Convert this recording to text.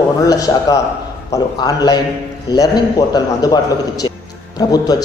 వనరుల శాఖ పలు ఆన్లైన్ లెర్నింగ్ పోర్టల్ను అందుబాటులోకి తెచ్చింది. ప్రభుత్వ.